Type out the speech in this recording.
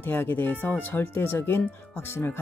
대학에 대해서 절대적인 확신을